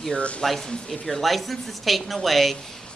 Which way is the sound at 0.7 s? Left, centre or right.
Centre.